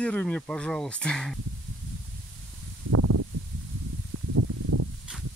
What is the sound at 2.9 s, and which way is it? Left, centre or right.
Snake, right.